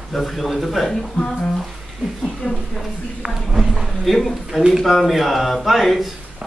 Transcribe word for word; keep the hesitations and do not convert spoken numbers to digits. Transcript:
להתחיל לדבר. אם אני בא מהבית.